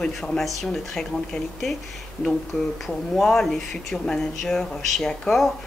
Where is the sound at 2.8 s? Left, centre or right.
Centre.